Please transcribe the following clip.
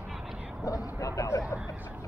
Not that one.